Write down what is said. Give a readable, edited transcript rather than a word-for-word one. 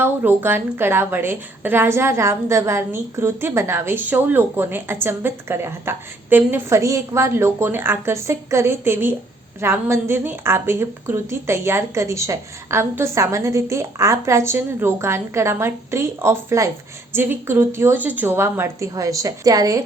રોગાન કળા વડે રાજા રામ દરબારની કૃતિ બનાવી સૌ લોકોને અચંબિત કર્યા હતા. તેમને ફરી એકવાર લોકોને આકર્ષિત કરે તેવી રામ મંદિરની આબેહૂબ કૃતિ તૈયાર કરી છે. આમ તો સામાન્ય રીતે આ પ્રાચીન રોગાન કળામાં tree of life જેવી કૃતિઓ જ જોવા મળતી હોય છે, ત્યારે.